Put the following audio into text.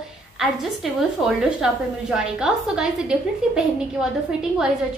Adjustable shoulder strap पे मिल जाएगा। So guys definitely पहनने के बाद फिटिंग वाइज।